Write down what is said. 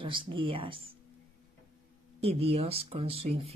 Guías y Dios con su infinita.